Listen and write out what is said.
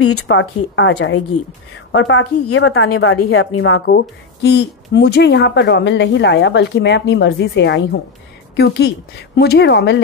बीच पाखी आ जाएगी और पाखी ये बताने वाली है अपनी माँ को कि मुझे यहाँ पर रोमिल नहीं लाया, बल्कि मैं अपनी मर्जी से आई हूँ, क्योंकि मुझे रोमिल।